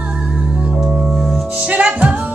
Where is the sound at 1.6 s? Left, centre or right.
Right.